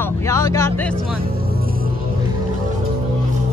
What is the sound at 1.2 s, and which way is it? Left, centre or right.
Speech, right.